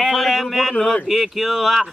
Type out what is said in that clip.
L M N O P Q R.